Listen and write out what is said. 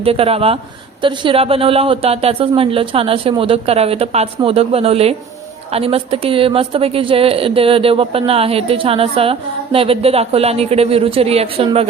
करावा. तर शिरा बनवला होता, त्याचंच म्हटलं छान असे मोदक करावे, तर 5 मोदक बनवले आणि मस्तपैकी जे देवबाप्पांना आहे ते छान असा नैवेद्य दाखवला. आणि इकडे विरूचे रिॲक्शन बघा.